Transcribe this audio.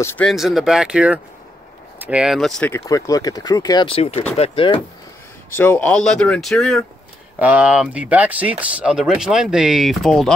Fins in the back here. And let's take a quick look at the crew cab, see what to expect there. So all leather interior. The back seats on the Ridgeline, they fold